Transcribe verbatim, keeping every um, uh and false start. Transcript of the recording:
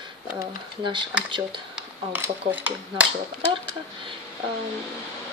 Наш отчет о упаковке нашего подарка.